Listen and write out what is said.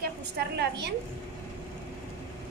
Que ajustarla bien.